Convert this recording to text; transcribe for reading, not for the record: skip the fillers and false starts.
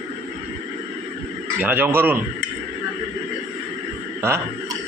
घ्या ना जेवण करून. हा.